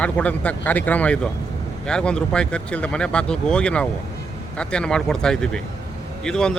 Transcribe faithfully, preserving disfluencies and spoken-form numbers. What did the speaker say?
ಮಾಡಿಕೊಡೋಂಥ ಕಾರ್ಯಕ್ರಮ ಇದು. ಯಾರಿಗೊಂದು ರೂಪಾಯಿ ಖರ್ಚಿಲ್ಲದೆ ಮನೆ ಬಾಗಿಲಿಗೆ ಹೋಗಿ ನಾವು ಖಾತೆಯನ್ನು ಮಾಡಿಕೊಡ್ತಾ ಇದ್ದೀವಿ. ಇದು ಒಂದು.